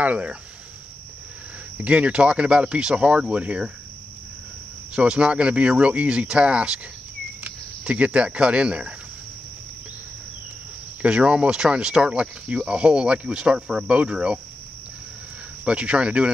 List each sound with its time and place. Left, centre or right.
0.0 s speech: right
1.8 s speech: right
4.9 s speech: centre
11.0 s speech: right
15.6 s speech: right